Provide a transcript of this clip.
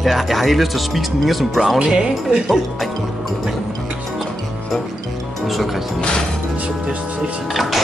Jeg har helt lyst til at spise den ligner som brownie. Kage. Oh, ej. Så. Nu så Christian ikke. Det er ikke.